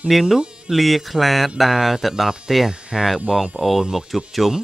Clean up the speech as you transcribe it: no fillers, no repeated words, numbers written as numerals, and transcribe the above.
នាងនោះលាខ្លាដើរទៅដល់ផ្ទះហៅបងប្អូនមកជួបជុំ។